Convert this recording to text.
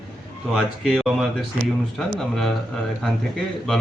তো আজকে আমাদের সেই অনুষ্ঠান, আমরা এখান থেকে।